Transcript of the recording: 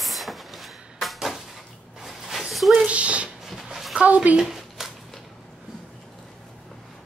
Swish. Kobe.